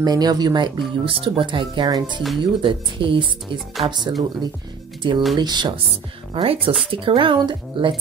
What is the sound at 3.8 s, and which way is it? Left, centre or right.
Speech, right.